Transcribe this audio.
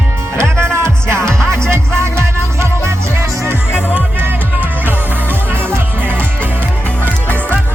Rewelacja! Maciek, zagraj nam solóweczkę, wszystkie dłonie.